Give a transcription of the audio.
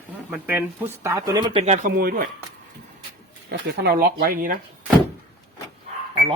มันเป็น push start ตัวนี้มันเป็นการขโมยด้วย ก็คือถ้าเราล็อกไว้อย่างนี้นะ เราล็อก